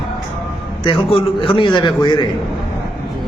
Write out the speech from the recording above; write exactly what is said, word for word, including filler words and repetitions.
তো এখন কই এখন নিয়ে যাবে কই রে?